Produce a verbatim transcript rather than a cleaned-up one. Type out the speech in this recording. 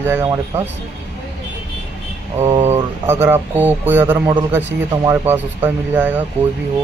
जाएगा हमारे पास। और अगर आपको कोई अदर मॉडल का चाहिए तो हमारे पास उसका भी मिल जाएगा, कोई भी हो।